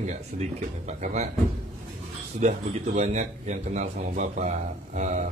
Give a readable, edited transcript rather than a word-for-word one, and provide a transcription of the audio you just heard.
Nggak sedikit ya Pak, karena sudah begitu banyak yang kenal sama Bapak.